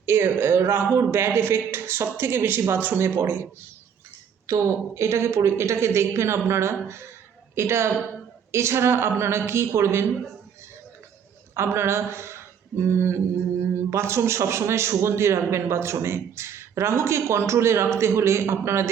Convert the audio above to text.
রাহুর bad effect সবথেকে বেশি বাথরুমে পড়ে। তো এটাকে দেখবেন আপনারা। এছাড়া আপনারা কী করবেন, আপনারা বাথরুম সবসময় সুগন্ধি রাখবেন বাথরুমে। রাহুকে কন্ট্রোলে রাখতে হলে আপনারা।